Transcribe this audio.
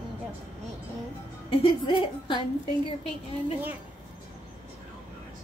Is it fun finger painting? Yeah.